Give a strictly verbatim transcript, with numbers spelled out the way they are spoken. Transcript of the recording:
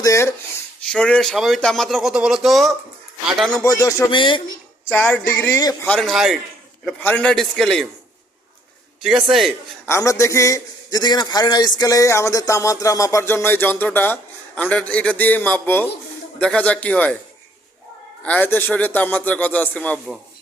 আমাদের শরীরের স্বাভাবিক তাপমাত্রা কত বলো তো? আটানব্বই দশমিক চার ডিগ্রি ফারেনহাইট। এটা ফারেনহাইট স্কেলে, ঠিক আছে? আমরা দেখি যদি কিনা ফারেনহাইট স্কেলে আমাদের তাপমাত্রা মাপার জন্য এই যন্ত্রটা আমরা এটা দিয়ে মাপবো, দেখা যাক কি হয়। আয়াতের শরীরের তাপমাত্রা কত আজকে মাপবো।